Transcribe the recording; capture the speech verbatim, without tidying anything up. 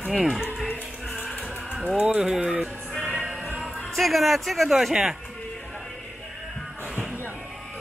嗯。哦哟哟哟，这个呢？这个多少钱？